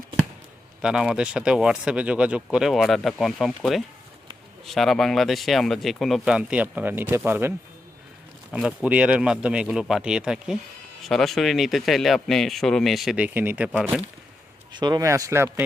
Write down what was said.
তারা আমাদের সাথে হোয়াটসঅ্যাপে যোগাযোগ করে অর্ডারটা কনফার্ম করে সারা বাংলাদেশে আমরা যে কোনো প্রান্তে আপনারা নিতে পারবেন। আমরা কুরিয়ারের মাধ্যমে এগুলো পাঠিয়ে থাকি। সরাসরি নিতে চাইলে আপনি শোরুমে এসে দেখে নিতে পারবেন। শোরুমে আসলে আপনি